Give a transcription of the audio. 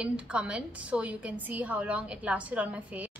Pinned comment so you can see how long it lasted on my face.